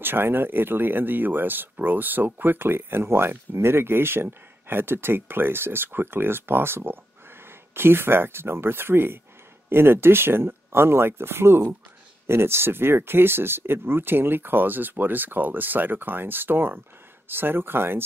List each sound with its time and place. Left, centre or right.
0.0 s speech: right